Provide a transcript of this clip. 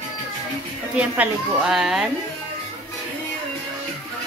Ito yung paliguan.